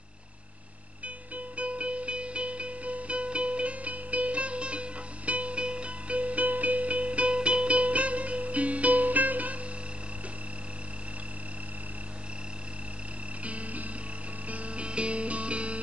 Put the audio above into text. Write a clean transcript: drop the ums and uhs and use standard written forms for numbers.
(no speech)